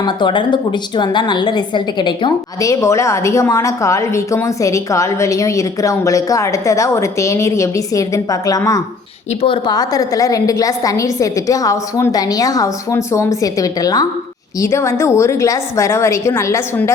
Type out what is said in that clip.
நம்ம தொடர்ந்து குடிச்சிட்டு வந்தால் நல்ல ரிசல்ட் கிடைக்கும். அதே போல் அதிகமான கால் வீக்கமும் சரி கால் வலியும் இருக்கிறவங்களுக்கு அடுத்ததாக ஒரு தேநீர் எப்படி செய்யுதுன்னு பார்க்கலாமா? இப்போ ஒரு பாத்திரத்தில் 2 கிளாஸ் தண்ணீர் சேர்த்துட்டு ஹாஃப் ஸ்பூன் தனியா, ஹாஃப் ஸ்பூன் சோம்பு சேர்த்து விட்டுடலாம். இதை வந்து 1 கிளாஸ் வர வரைக்கும் நல்லா சுண்ட.